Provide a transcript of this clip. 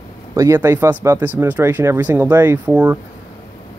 But yet they fuss about this administration every single day for